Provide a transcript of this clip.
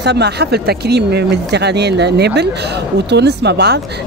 ثم حفل تكريم Méditerranéenne نابل وتونس مع بعض.